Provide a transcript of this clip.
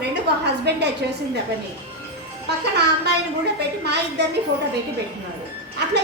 రెండు హస్బెండే చేసింది ఆ పని. పక్కన ఆ అమ్మాయిని కూడా పెట్టి మా ఇద్దరిని ఫోటో పెట్టి పెట్టినాడు. అట్లా.